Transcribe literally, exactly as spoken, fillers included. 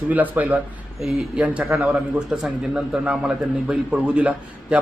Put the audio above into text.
विलास पैलवान यांच्या कानावर आम्ही गोष्ट सांगितली. नंतर ना आम्हाला त्यांनी बैल पळवू दिला. त्या.